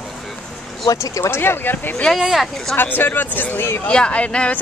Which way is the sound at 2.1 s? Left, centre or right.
Centre.